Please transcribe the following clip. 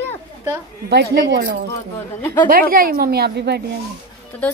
तो बैठने बोलो। बहुत बहुत धन्यवाद। बैठ जाइए मम्मी, आप भी बैठ जाइए। तो।